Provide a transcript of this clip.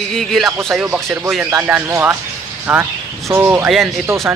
Gigigil ako sa'yo, Boxer Boy, yan, tandaan mo ha. Ha? So, ayan, ito.